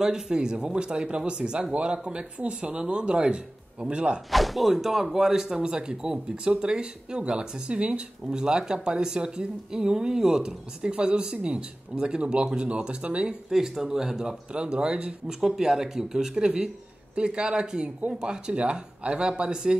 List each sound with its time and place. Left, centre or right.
0.0 s speech: centre
4.3 s speech: centre